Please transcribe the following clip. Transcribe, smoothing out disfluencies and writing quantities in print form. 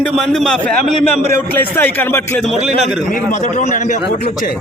మంది మా family member ఎవట్లు వేస్తే అవి కనబట్టలేదు మురళీనగర్. మీకు మొదటి రౌండ్ 80 కోట్లు వచ్చాయి.